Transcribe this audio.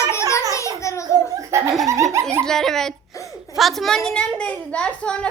Dedem de izler o zaman. İzler evet. Fatma ninem de izler. Sonra.